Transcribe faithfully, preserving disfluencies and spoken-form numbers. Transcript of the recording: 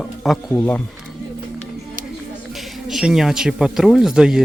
Акула. Щенячий патруль, здається.